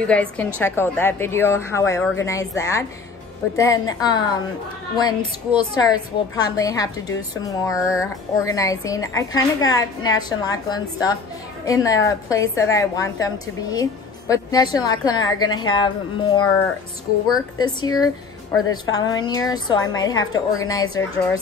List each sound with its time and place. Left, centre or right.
0.0 s a woman's voice: centre